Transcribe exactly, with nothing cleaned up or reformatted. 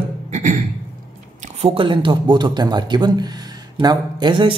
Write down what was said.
Focal length of both of them are given. Now, as I